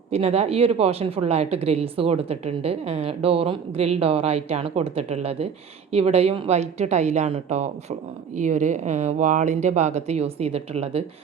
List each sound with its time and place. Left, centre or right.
0.1 s a woman's voice: right